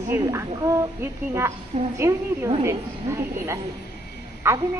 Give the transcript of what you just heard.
赤穂行きが12両で参ります。危ない。